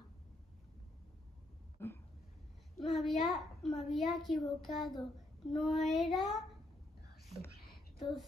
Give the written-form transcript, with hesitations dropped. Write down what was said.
Me había equivocado. No era 12.